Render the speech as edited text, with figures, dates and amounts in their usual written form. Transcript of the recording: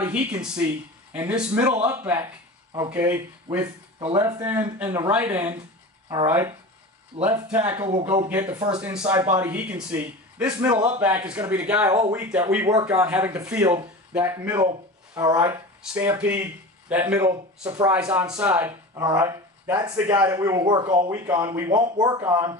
He can see, and this middle up back, okay, with the left end and the right end, all right, left tackle will go get the first inside body he can see. This middle up back is going to be the guy all week that we work on having to field that middle, all right, stampede, that middle surprise onside, all right. That's the guy that we will work all week on. We won't work on